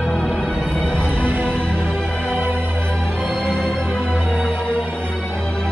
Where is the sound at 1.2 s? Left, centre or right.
Right.